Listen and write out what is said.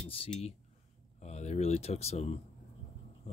Can see they really took some